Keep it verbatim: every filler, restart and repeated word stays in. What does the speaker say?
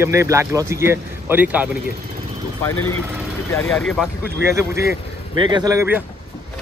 हमने black glossy की है और ये कार्बन की है। तो फाइनली लुक कितनी प्यारी आ रही है। बाकी कुछ भैया से पूछेंगे, भैया कैसा लगा भैया?